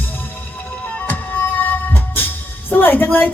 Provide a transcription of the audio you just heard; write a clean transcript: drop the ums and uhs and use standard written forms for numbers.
สวยจังเลย